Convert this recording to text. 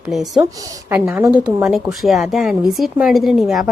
Place. And ನಾನೊಂದು ತುಂಬಾ ಖುಷಿ ಆದೆ. ಆ್ಯಂಡ್ ವಿಸಿಟ್ ಮಾಡಿದರೆ ನೀವು ಯಾವಾಗ.